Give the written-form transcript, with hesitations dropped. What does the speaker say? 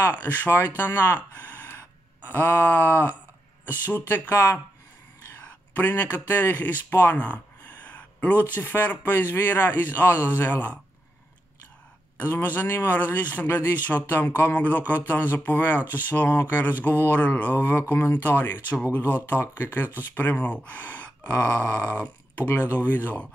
Šajtana, Suteka, pri nekaterih iz Pana. Lucifer pa izvira iz Azazela. Zdaj me zanimajo različna gledišča o tem, kaj ima kdo kaj o tem za povedati, če se bomo kaj razgovorili v komentarjih, če bo kdo tak, ki je to spremljal, pogledal video.